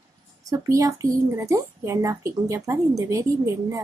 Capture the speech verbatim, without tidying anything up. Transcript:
So P of டிங்கிறது N of D. இங்கே பாரு, இந்த வேரியபிள் என்ன?